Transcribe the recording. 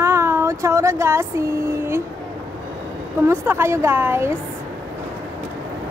Ciao, ciao ragazzi! Kumusta kayo, guys?